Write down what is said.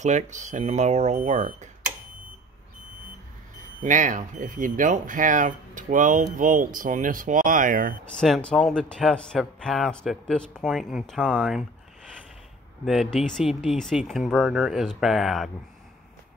Clicks and the mower will work. Now, if you don't have 12 volts on this wire, since all the tests have passed at this point in time, the DC-DC converter is bad.